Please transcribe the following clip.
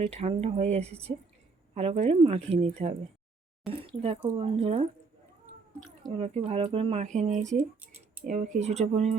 ঠান্ডা হয়ে এসেছে, ভালো করে মাখিয়ে নিতে হবে। দেখো বন্ধুরা, এগুলোকে ভালো করে মাখিয়ে নিয়েছি। এবার কিছুটা পরিমাণ।